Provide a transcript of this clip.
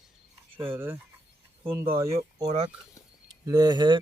Şöyle Hyundai Orak LH.